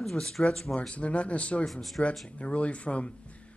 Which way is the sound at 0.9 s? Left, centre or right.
Left.